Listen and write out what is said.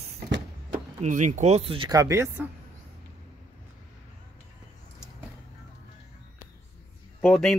Nos encostos de cabeça. Podendo